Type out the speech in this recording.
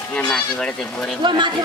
यहाँ माथिबाट त्यो बोरे। माथि।